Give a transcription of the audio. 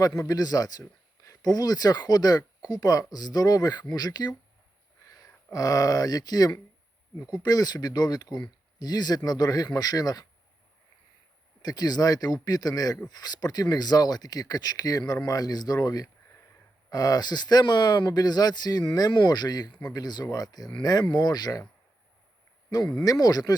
Мобілізацію. По вулицях ходить купа здорових мужиків, які купили собі довідку, їздять на дорогих машинах, такі, знаєте, упітані в спортивних залах, такі качки нормальні, здорові. А система мобілізації не може їх мобілізувати. Не може. Ну, не може. Тобто